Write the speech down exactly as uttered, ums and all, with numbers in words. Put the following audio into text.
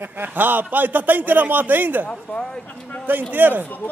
Rapaz, tá, tá inteira a moto ainda? Rapaz, que moto. Tá inteira?